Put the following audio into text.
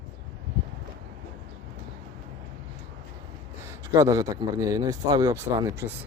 Szkoda, że tak marnieje. No jest cały obsrany przez